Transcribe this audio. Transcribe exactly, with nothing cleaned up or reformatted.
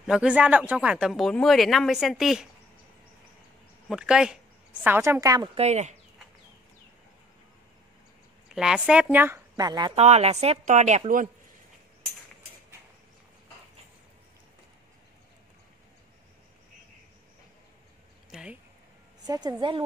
Nó cứ dao động trong khoảng tầm bốn mươi đến năm mươi xăng ti mét một cây, sáu trăm k một cây này. Lá xếp nhá, bản lá to, lá xếp to đẹp luôn. Đấy, xếp chân rết luôn.